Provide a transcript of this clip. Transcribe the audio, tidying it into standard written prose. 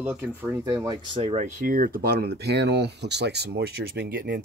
Looking for anything like, say, right here at the bottom of the panel. Looks like some moisture's been getting in.